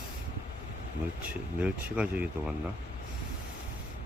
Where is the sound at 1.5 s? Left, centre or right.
Centre.